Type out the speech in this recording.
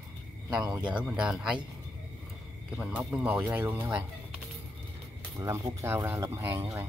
Năng còn dở mình ra mình thấy. Cái mình móc miếng mồi vô đây luôn nha các bạn. 15 phút sau ra lụm hàng nha các bạn.